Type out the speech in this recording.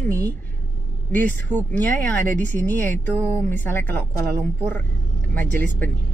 Ini dishubnya yang ada di sini yaitu misalnya kalau Kuala Lumpur Majelis